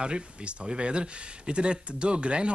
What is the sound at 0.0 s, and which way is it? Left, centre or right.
Speech, right.